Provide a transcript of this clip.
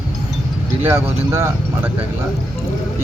Delay ಆಗೋದ್ರಿಂದ ಮಾಡೋಕ್ಕಾಗಿಲ್ಲ.